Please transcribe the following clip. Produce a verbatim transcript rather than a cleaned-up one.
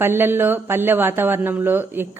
పల్లెల్లో, పల్లె వాతావరణంలో.